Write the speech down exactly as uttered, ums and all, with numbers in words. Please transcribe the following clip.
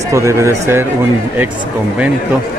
Esto debe de ser un ex convento.